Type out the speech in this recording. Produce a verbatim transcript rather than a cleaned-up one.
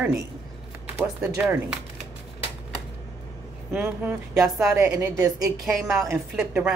What's the journey? Mm-hmm. Y'all saw that, and it just, it came out and flipped around.